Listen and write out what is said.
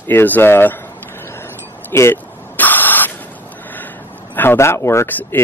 Is how that works.